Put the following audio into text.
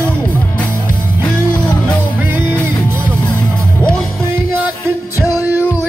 You know me. One thing I can tell you.